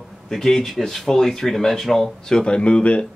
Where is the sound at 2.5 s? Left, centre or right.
Left.